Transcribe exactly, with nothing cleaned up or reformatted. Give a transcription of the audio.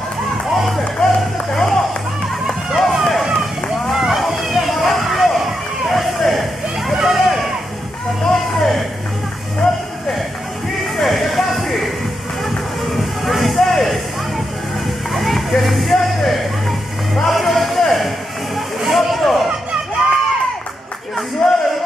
Once, fuerte, vamos. Doce, vamos, más rápido. Trece, échale. Catorce, fuerte, quince, ya casi. Dieciséis, diecisiete, rápido, dieciocho, diecinueve.